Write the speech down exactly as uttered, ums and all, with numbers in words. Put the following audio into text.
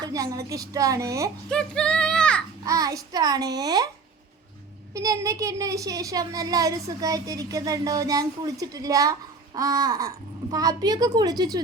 ഞങ്ങൾക്ക് ഇഷ്ടമാണ്. ആ, ഇഷ്ടമാണ്. പിന്നെ എന്തൊക്കെയുണ്ട് വിശേഷം? എല്ലാവരും സുഖമായിട്ടിരിക്കുന്നുണ്ടോ? ഞാൻ കുളിച്ചിട്ടില്ല. ആ, പാപ്പിയൊക്കെ കുളിച്ചു.